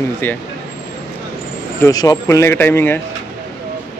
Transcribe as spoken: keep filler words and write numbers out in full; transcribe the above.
मिलती है। जो शॉप खुलने का टाइमिंग है।